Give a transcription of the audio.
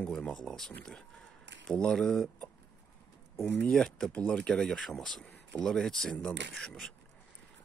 Qoymaq lazımdır. Bunları ümumiyyətlə bunlar gərək yaşamasın. Bunlara heç zindan da düşmür.